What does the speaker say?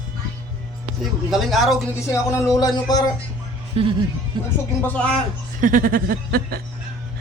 Kasi madaling araw, ginigising ako ng lola nyo para usog yung basaan.